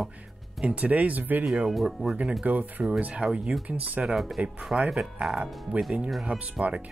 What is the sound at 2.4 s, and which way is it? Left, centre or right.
Speech, right.